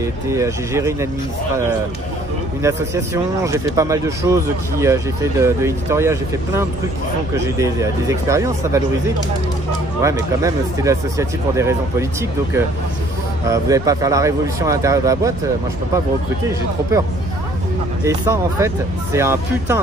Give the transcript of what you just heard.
J'ai géré une association, j'ai fait pas mal de choses, j'ai fait de l'éditorial, j'ai fait plein de trucs qui font que j'ai des expériences à valoriser. Ouais, mais quand même, c'était de l'associatif pour des raisons politiques, donc vous n'allez pas faire la révolution à l'intérieur de la boîte, moi je peux pas vous recruter, j'ai trop peur. Et ça, en fait, c'est un putain